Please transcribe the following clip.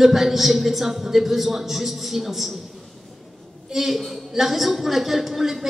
Ne pas aller chez le médecin pour des besoins juste financiers. Et la raison pour laquelle on les paye.